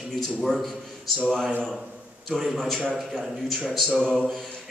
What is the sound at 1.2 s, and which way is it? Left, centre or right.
A man's voice, centre.